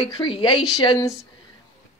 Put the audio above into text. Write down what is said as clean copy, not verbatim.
Creations.